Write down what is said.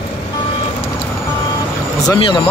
Замена.